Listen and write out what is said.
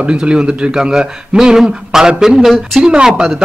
அப்படின்னு சொல்லி வந்துட்டு இருக்காங்க. மேலும் பல பெண்கள் சினிமாவை பார்த்து.